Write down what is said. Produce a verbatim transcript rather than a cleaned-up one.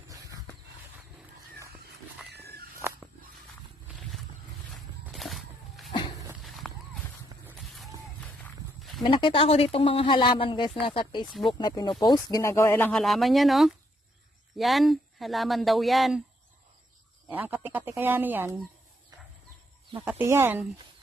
May nakita ako ditong mga halaman guys na sa Facebook na pinopost. Ginagawa ilang halaman yan, oh. Yan, halaman daw yan. Eh, ang kati-kati kaya niyan. Nakati yan.